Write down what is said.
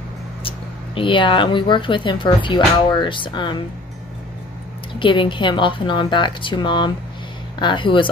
Yeah, and we worked with him for a few hours, giving him off and on back to mom, who was